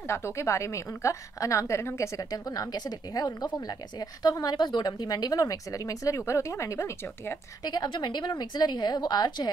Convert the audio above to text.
दांतों के बारे में, उनका नामकरण हम कैसे करते हैं, उनको नाम कैसे देते हैं और उनका फॉर्मूला कैसे है। तो अब हमारे पास दो टर्म थी, मैंडिबल और मैक्सिलरी। मैक्सिलरी ऊपर होती है, मैंडिबल नीचे होती है, ठीक है। अब जो मैंडिबल और मैक्सिलरी है वो आर्च है।